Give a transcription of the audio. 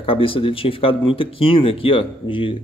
A cabeça dele tinha ficado muita quina aqui, ó, de